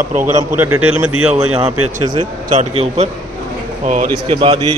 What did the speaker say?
Programme पूरा detail में दिया हुआ है यहाँ पे अच्छे से चार्ट के ऊपर। और इसके बाद ये।